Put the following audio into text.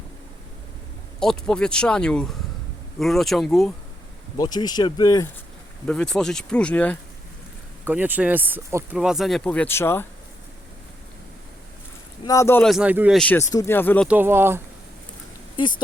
Odpowietrzaniu rurociągu, bo oczywiście by wytworzyć próżnię, konieczne jest odprowadzenie powietrza. Na dole znajduje się studnia wylotowa i